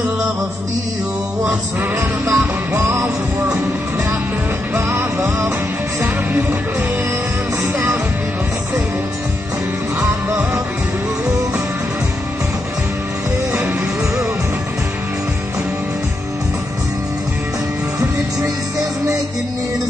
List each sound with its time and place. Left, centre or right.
2.0 s music: right